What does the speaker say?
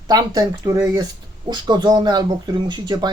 Tamten, który jest uszkodzony albo który musicie Państwo